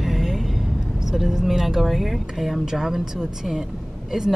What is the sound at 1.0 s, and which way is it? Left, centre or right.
Speech, centre.